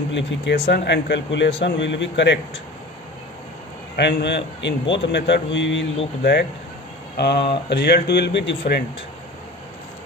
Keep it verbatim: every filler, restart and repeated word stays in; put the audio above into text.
Simplification and calculation will be correct, and uh, in both method we will look that uh, result will be different.